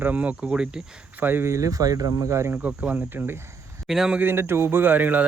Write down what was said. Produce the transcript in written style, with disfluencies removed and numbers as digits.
ഡ്രമ്മും ഒക്കെ കൂടിയിട്ട് 5 wheel 5 drum കാര്യങ്ങൾക്കൊക്കെ വന്നിട്ടുണ്ട്. പിന്നെ നമുക്കിതിന്റെ ട്യൂബ് കാര്യങ്ങൾ,